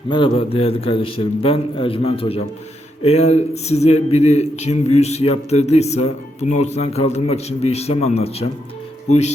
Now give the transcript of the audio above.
Merhaba değerli kardeşlerim, ben Ercüment Hocam. Eğer size biri cin büyüsü yaptırdıysa bunu ortadan kaldırmak için bir işlem anlatacağım. Bu